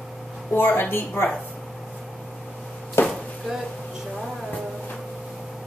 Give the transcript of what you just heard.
Or a deep breath. Good job.